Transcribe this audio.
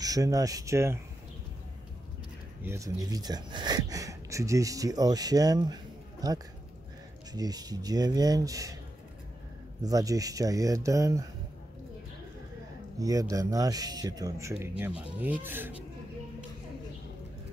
13, Jezu, nie widzę, 38, tak? 39, 21, 11, to czyli nie ma nic.